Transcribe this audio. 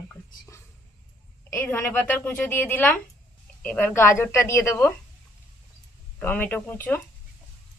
এই ধনে পাতার কুচো দিয়ে দিলাম। এবার গাজরটা দিয়ে দেবো, টমেটো কুচো।